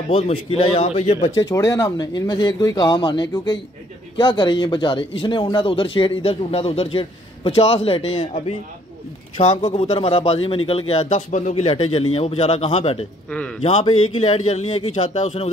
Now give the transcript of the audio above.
बहुत मुश्किल है यहाँ पे। ये बच्चे छोड़े हैं ना हमने, इनमें से एक दो ही काम आने, क्योंकि क्या करें ये बेचारे, इसने उड़ना तो उधर शेड, इधर उड़ना तो उधर शेड। 50 लाइटें हैं। अभी शाम को कबूतर हमारा बाजी में निकल गया, 10 बंदों की लाइटें जली हैं, वो बेचारा कहाँ बैठे? यहाँ पे एक ही लाइट जलनी है, एक ही छत है, उसने।